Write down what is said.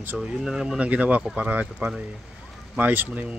So yun na lang muna ang ginawa ko para kahit paano eh, maayos mo na yung